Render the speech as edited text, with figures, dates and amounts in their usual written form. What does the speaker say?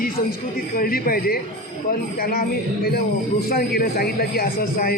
ही संस्कृती कळली पाहिजे. पण त्यांना आम्ही पहिलं प्रोत्साहन केलं, सांगितलं की असं असं आहे.